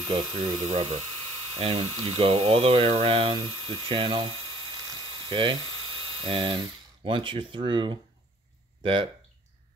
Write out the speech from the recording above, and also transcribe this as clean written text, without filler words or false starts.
Go through the rubber, and you go all the way around the channel, okay? And once you're through that